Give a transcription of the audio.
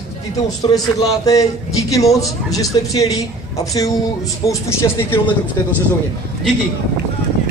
Tyto stroje sedláte, díky moc, že jste přijeli a přeju spoustu šťastných kilometrů v této sezóně. Díky.